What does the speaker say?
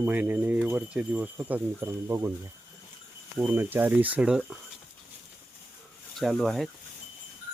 महिन्याने वरचे दिवस होतात मित्रांनो, बघून घ्या. पूर्ण चारी सडं चालू आहेत.